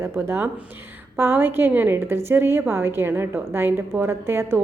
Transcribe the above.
അപ്പോൾ ഇതാ പാവയ്ക്ക ഞാൻ എടുത്തിട്ട്, ചെറിയ പാവയ്ക്കയാണ് കേട്ടോ. അതിന്റെ പുറത്തെ ആ